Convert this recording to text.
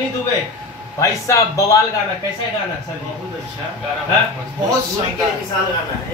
दुबे भाई साहब, बवाल गाना, कैसा है गाना सर जी? बहुत अच्छा गाना, हाँ? बहुत के मिसाल गाना है।